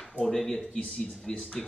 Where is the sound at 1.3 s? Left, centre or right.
Left.